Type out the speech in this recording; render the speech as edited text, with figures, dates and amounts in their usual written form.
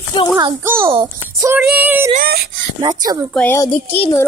뿅하고 소리를 맞춰볼 거예요. 느낌으로.